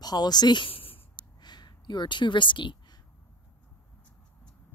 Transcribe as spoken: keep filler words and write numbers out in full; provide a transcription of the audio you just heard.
Policy. You are too risky.